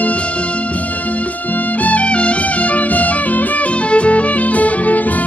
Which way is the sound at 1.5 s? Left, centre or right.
Left.